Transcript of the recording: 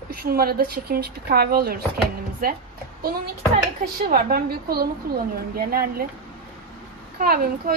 3 numarada çekilmiş bir kahve alıyoruz kendimize. Bunun iki tane kaşığı var. Ben büyük olanı kullanıyorum genelde. Kahvemi koydum.